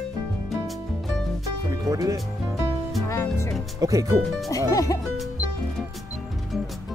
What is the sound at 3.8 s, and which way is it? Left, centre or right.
Speech, right.